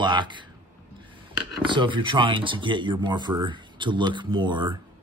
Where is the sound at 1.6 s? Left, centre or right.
Centre.